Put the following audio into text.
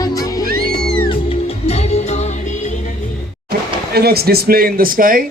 Fireworks display in the sky.